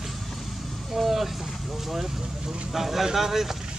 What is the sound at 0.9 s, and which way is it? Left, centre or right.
Vehicle, centre.